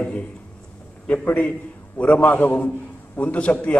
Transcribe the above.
எப்படி உரமாகவும் உந்து சக்தி.